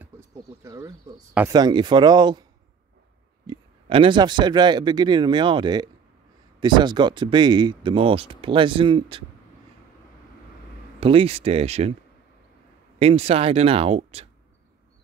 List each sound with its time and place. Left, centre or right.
0.0 s speech: centre
3.4 s speech: right
11.0 s speech: right
13.0 s speech: right